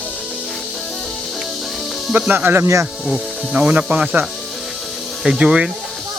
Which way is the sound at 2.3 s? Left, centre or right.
Right.